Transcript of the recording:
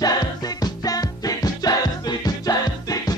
Chance, take a chance, take a chance, take a chance, take a